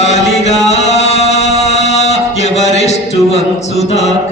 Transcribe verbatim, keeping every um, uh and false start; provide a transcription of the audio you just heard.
గాలిగా Everest అంచుదాకా.